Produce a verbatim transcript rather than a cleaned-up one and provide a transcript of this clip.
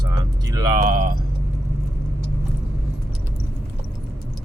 สนามกีฬา